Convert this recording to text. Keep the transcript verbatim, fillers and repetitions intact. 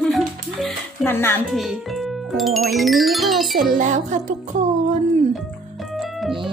นานๆที โอ้ยนี่ค่ะเสร็จแล้วค่ะทุกคน นี่